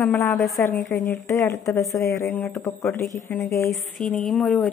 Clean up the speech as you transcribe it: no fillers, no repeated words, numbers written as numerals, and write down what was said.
നമ്മൾ ആ ബസ് ഇറങ്ങിക്കഴിഞ്ഞിട്ട് അടുത്ത ബസ് കയറി അങ്ങോട്ട് പൊയ്ക്കൊണ്ടിരിക്കുകയാണ് ഗൈസ്. ഇനിയും ഒരു